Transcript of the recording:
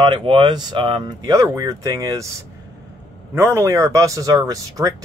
Thought it was. The other weird thing is, normally our buses are restricted.